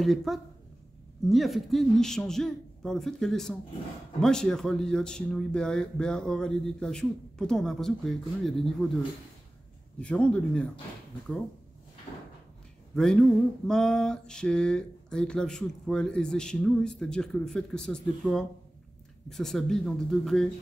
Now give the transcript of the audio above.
Elle n'est pas ni affectée ni changée par le fait qu'elle descend. Pourtant, on a l'impression que quand même il y a des niveaux différents de lumière. D'accord? C'est-à-dire que le fait que ça se déploie et que ça s'habille dans des degrés.